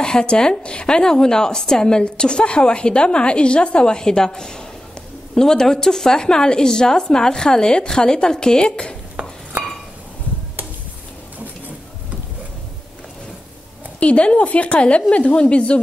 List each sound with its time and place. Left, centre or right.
0.0 s a woman's voice: left
9.2 s clink: right
13.9 s a woman's voice: left